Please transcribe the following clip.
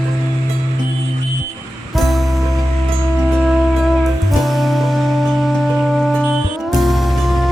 (no speech)